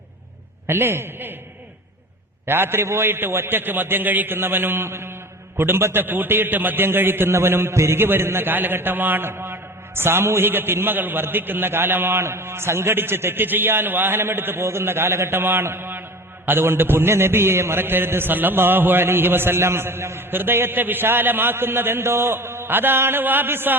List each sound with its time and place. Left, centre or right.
0.7 s a man's voice: right
2.5 s a man's voice: right